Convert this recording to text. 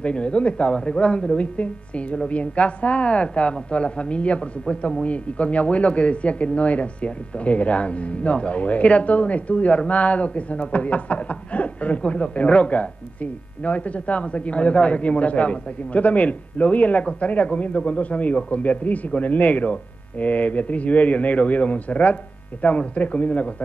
¿Dónde estabas? ¿Recordás dónde lo viste? Sí, yo lo vi en casa, estábamos toda la familia, por supuesto, y con mi abuelo que decía que no era cierto. Qué grande tu abuelo. No, Que era todo un estudio armado, que eso no podía ser. Lo recuerdo, pero... ¿En Roca? Sí. No, esto ya estábamos aquí en Buenos Aires. Ya estabas aquí en Buenos Aires. Yo también lo vi en la costanera comiendo con dos amigos, con Beatriz y con el negro. Beatriz Iberio, el negro Oviedo Montserrat. Estábamos los tres comiendo en la costanera.